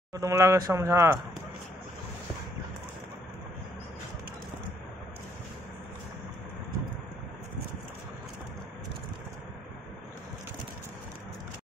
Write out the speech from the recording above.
कुटुमला के समझा।